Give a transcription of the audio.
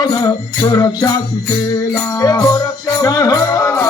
गोरक्षासी केला. गोरक्ष. जय हो.